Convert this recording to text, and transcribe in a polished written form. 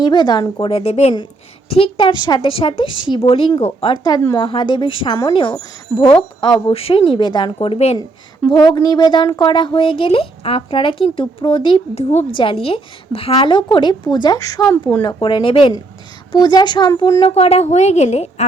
নিবেদন করে দেবেন। ঠিক তার সাথে সাথে শিবলিঙ্গ অর্থাৎ মহাদেবের সামনেও ভোগ অবশ্যই নিবেদন করবেন। ভোগ নিবেদন করা হয়ে গেলে আপনারা কিন্তু প্রদীপ ধূপ জ্বালিয়ে ভালো করে পূজা সম্পূর্ণ করে নেবেন। পূজা সম্পূর্ণ করা হয়ে গেলে।